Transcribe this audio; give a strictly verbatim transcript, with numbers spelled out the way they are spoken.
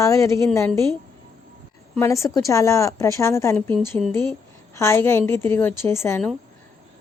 బాగా జరిగిందండి. మనసుకు చాలా ప్రశాంతత అనిపించింది. హాయిగా ఇంటికి తిరిగి వచ్చేసాను.